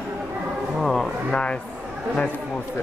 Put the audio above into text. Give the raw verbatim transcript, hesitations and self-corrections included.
Oh, nice, nice faucet.